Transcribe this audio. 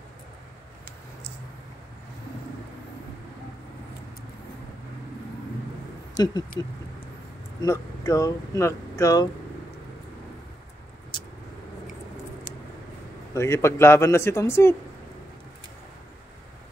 Nakaw, nakaw. Nakikipaglaban na si Tom Sweet.